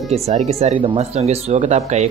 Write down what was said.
के सारे के सारे एकदम मस्त होंगे। स्वागत है आपका एक।